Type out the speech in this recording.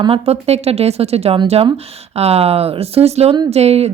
আমার প্রত্যেকটা ড্রেস হচ্ছে জমজম সুইস লোন। যে।